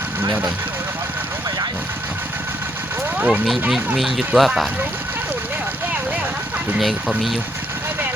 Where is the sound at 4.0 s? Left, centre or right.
Centre.